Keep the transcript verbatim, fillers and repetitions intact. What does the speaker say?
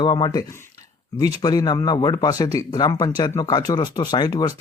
જવા માટે વીજપરી નામના વડ પાસેથી ગ્રામ પંચાયતનો કાચો રસ્તો સાહીઠ વર્ષ.